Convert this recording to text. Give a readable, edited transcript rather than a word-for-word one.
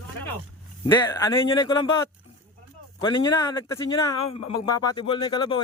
Hindi, ano yun na yung kulambot? Kunin nyo na, lagtasin nyo na. Oh, magpapatibol na yung kalabaw.